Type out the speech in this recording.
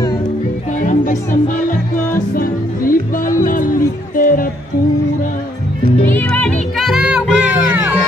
Caramba y zamba la cosa, viva la literatura. ¡Viva Nicaragua!